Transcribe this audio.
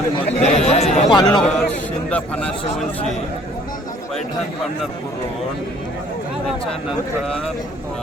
मध्ये सिंदफणा शिवंशी, पैठण पंढरपूर रोड, त्याच्यानंतर.